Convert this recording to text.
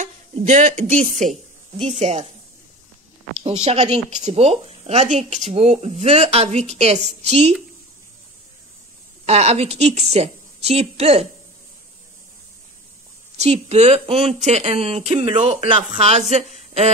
De dessert. واش غادي نكتبو؟ غادي نكتبو veux avec S tu avec X tu peux، tu peux، ونكملو la phrase.